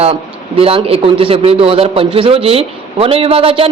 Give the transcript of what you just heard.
दिनांक 29 एप्रिल 2025 रोजी वन विभागाच्या.